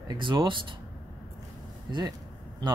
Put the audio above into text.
Exhaust? Is it? No,